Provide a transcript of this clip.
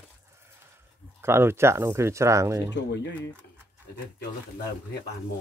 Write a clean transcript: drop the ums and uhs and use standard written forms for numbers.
ខ្លានោះចាក់នោះគឺច្រាងនេះ ចូលវិញ ចូលទៅដើមគ្នាបានមក។